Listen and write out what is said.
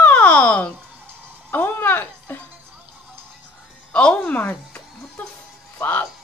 Song. Oh my. Oh my. What the fuck?